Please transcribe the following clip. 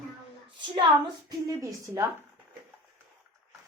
Silahımız pilli bir silah.